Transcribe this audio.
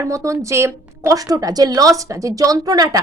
মতন যে কষ্টটা, যে লসটা, যে যন্ত্রণাটা।